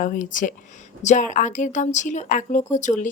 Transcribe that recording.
হয়েছে, যার আগের দাম ছিল 1,40,000।